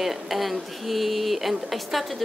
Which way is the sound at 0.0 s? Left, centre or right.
Centre.